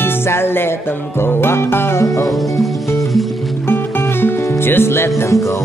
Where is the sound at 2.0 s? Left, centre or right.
Left.